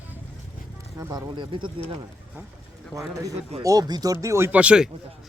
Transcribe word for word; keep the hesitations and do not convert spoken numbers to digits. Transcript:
হ্যাঁ, বারোলিয়া ভিতর দিয়ে যাবেন। হ্যাঁ, ও ভিতর দিয়ে ওই পাশে।